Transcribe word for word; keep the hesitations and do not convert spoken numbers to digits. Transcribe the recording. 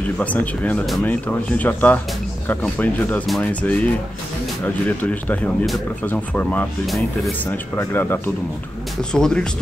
De bastante venda também, então a gente já está com a campanha Dia das Mães aí, a diretoria está reunida para fazer um formato aí bem interessante para agradar todo mundo. Eu sou Rodrigo.